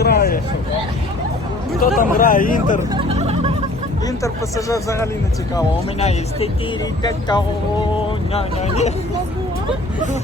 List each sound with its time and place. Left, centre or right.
0.0 s vehicle: left
2.0 s speech: left
2.9 s a sound: centre
4.0 s speech: centre
6.0 s speech: left